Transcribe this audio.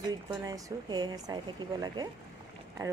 জুইত বনাইছোঁ, সেয়েহে চাই থাকিব লাগে। আৰু।